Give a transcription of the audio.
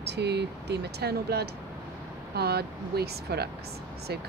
To the maternal blood are waste products, so